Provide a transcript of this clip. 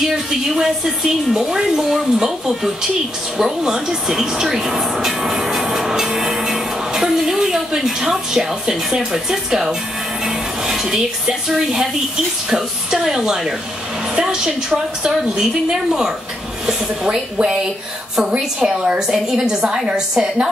Years, the U.S. has seen more and more mobile boutiques roll onto city streets. From the newly opened Top Shelf in San Francisco to the accessory-heavy East Coast Styleliner, fashion trucks are leaving their mark. This is a great way for retailers and even designers to not